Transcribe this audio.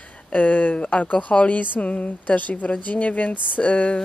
Alkoholizm też i w rodzinie, więc.